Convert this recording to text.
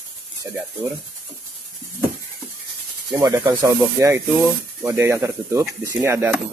Bisa diatur. Ini mode konsol boxnya itu mode yang tertutup. Di sini ada tempat.